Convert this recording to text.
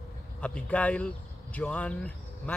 Abigail Joan.